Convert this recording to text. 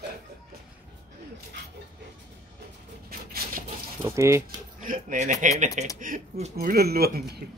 Loki. Này này này, cúi luôn luôn.